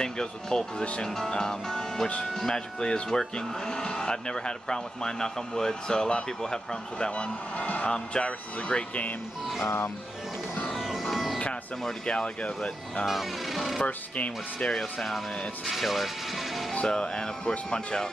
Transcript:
Same goes with Pole Position, which magically is working. I've never had a problem with mine, knock on wood, so a lot of people have problems with that one. Gyruss is a great game, kind of similar to Galaga, but first game with stereo sound, and it's just killer. So, and of course Punch-Out.